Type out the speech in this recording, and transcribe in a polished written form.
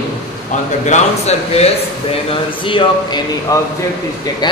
On the ground surface, the energy of any object is taken.